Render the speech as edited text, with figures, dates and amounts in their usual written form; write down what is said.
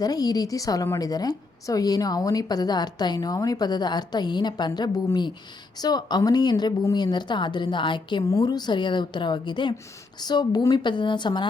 ಈ ರೀತಿ ಸಾಲ್ವ್ ಮಾಡಿದ್ದಾರೆ. ಸೊ ಏನು ಅವನಿ ಪದದ ಅರ್ಥ ಏನು? ಅವನಿ ಪದದ ಅರ್ಥ ಏನಪ್ಪ ಅಂದರೆ ಭೂಮಿ. ಸೊ ಅವನಿ ಅಂದರೆ ಭೂಮಿ ಎಂದರ್ಥ. ಆದ್ದರಿಂದ ಆಯ್ಕೆ 3 ಸರಿಯಾದ ಉತ್ತರವಾಗಿದೆ. ಸೊ ಭೂಮಿ ಪದದ ಸಮಾನ.